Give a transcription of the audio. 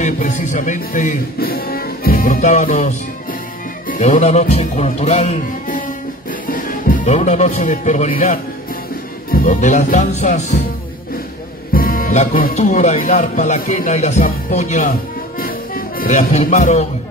Precisamente disfrutábamos de una noche cultural, de una noche de peruanidad, donde las danzas, la cultura, el arpa, la quena y la zampoña reafirmaron.